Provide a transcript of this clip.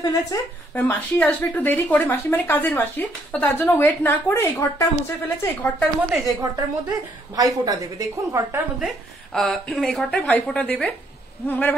ফেলেছে। মাসি আসবে একটু দেরি করে, মাসি মানে কাজের মাসি, তো তার জন্য ওয়েট না করে এই ঘরটা মুছে ফেলেছে। এই ঘরটার মধ্যে, যে ঘরটার মধ্যে ভাই ফোঁটা দেবে, দেখুন ঘরটার মধ্যে, এই ঘরটায় ভাই ফোঁটা দেবে, মানে।